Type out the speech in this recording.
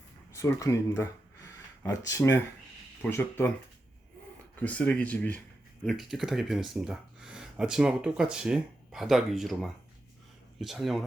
솔큰입니다. 아침에 보셨던 그 쓰레기집이 이렇게 깨끗하게 변했습니다. 아침하고 똑같이 바닥 위주로만 이렇게 촬영을.